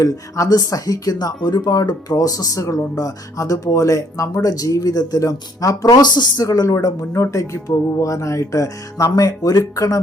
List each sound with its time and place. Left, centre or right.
0.0 s speech: left
4.4 s speech: left
5.9 s speech: left